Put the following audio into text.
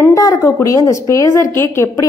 ட்ரெண்டாக இருக்கக்கூடிய இந்த spacer cake எப்படி